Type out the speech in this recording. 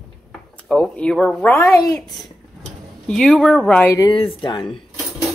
Oh, you were right. You were right. It is done.